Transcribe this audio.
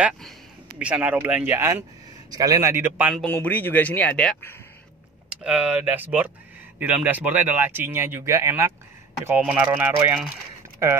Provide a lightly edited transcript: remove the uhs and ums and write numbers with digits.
Bisa naruh belanjaan. Sekalian, nah di depan pengemudi juga sini ada dashboard. Di dalam dashboardnya ada lacinya juga, enak. Ya, kalau mau naro-naro yang